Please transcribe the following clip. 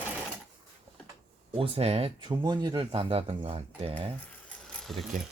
옷에 주머니를 단다든가 할 때 이렇게.